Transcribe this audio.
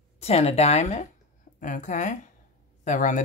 10 of diamond. Okay. So around the